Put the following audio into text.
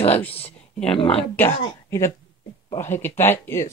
Close. You know, my God. Look at that is.